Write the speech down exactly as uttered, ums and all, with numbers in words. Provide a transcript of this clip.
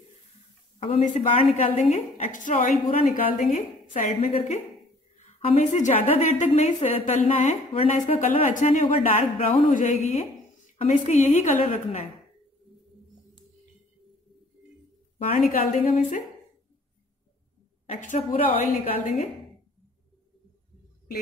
अब हम इसे बाहर निकाल देंगे, एक्स्ट्रा ऑयल पूरा निकाल देंगे साइड में करके। हमें इसे ज्यादा देर तक नहीं तलना है, वरना इसका कलर अच्छा नहीं होगा, डार्क ब्राउन हो जाएगी ये। हमें इसका यही कलर रखना है। बाहर निकाल देंगे हम इसे, एक्स्ट्रा पूरा ऑयल निकाल देंगे।